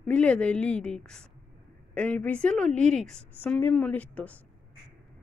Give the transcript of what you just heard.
Miles de lyrics. En especial los lyrics son bien molestos.